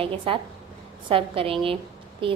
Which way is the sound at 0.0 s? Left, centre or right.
Right.